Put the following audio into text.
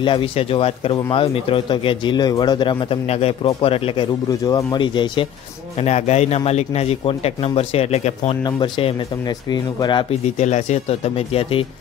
જિલ્લા વિશે જો વાત કરવામાં આવે મિત્રો, તો કે જિલ્લો વડોદરામાં તમને આ ગાય પ્રોપર એટલે કે રૂબરૂ જોવા મળી જાય છે. અને આ ગાયના માલિકના જે કોન્ટેક્ટ નંબર છે એટલે કે ફોન નંબર છે એ મેં તમને સ્ક્રીન ઉપર આપી દીધેલા છે, તો તમે ત્યાંથી.